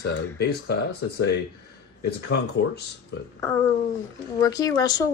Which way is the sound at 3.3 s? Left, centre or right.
Centre.